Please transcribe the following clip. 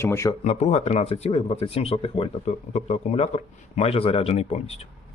Бачимо, що напруга 13,27 вольта, тобто акумулятор майже заряджений повністю.